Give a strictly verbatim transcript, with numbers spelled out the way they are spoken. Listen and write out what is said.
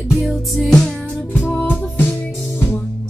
Guilty and appall the free. One.